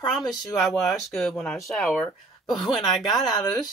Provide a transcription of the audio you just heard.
Promise you I wash good when I shower, but when I got out of the